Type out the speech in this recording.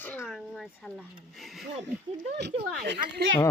Ang mai salah.